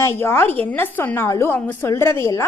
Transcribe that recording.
யார் என்ன சொன்னாலும் அவங்க சொல்றதையெல்லாம்.